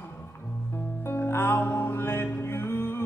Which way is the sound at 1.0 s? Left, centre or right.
Left.